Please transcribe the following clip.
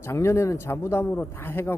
작년에는 자부담으로 다 해갖고.